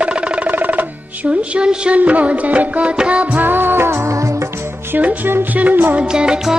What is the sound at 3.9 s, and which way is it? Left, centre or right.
Music of bollywood, right.